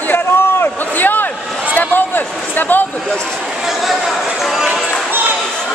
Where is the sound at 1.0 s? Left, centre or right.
Left.